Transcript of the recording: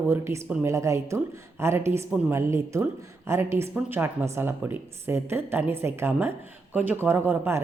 1 teaspoon மிளகாய்த்தூள், அரை teaspoon மல்லித்தூள், அரை டீஸ்பூன் சாட் மசாலா பொடி சேர்த்து தண்ணி சேர்க்காம கொஞ்சம் கொர கொரப்பாக.